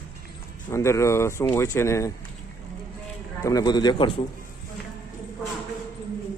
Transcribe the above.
અંદર શું હોય છે ને તમને બધું દેખાડશું.